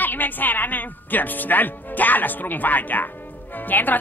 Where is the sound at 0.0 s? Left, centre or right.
Left.